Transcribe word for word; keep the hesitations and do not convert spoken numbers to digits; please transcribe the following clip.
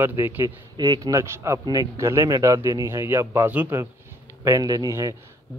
दे के एक नक्श अपने गले में डाल देनी है या बाजू पे पहन लेनी है।